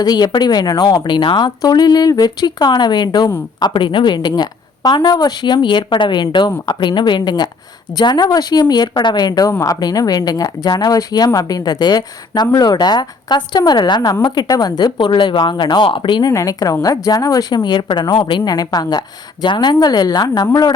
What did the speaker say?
அது எப்படி வேணணும் அப்படின்னா, தொழிலில் வெற்றி காண வேண்டும் அப்படின்னு வேண்டுங்க. பணவசியம் ஏற்பட வேண்டும் அப்படின்னு வேண்டுங்க. ஜனவசியம் ஏற்பட வேண்டும் அப்படின்னு வேண்டுங்க. ஜனவசியம் அப்படின்றது நம்மளோட கஸ்டமர் எல்லாம் நம்ம கிட்ட வந்து பொருளை வாங்கணும் அப்படின்னு நினைக்கிறவங்க ஜனவசியம் ஏற்படணும் அப்படின்னு நினைப்பாங்க. ஜனங்கள் எல்லாம் நம்மளோட